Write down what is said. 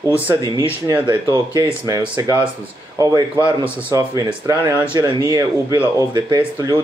Usadi mišljenja da je to okej, smeju se Gaslus. Ovo je kvarno sa Sofijine strane, Anđela nije ubila ovde 500 ljudi.